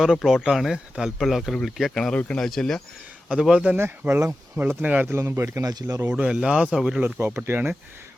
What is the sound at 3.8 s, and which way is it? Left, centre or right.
Speech, right.